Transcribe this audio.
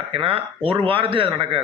ஏன்னா ஒரு வாரத்துக்கு அது நடக்காது.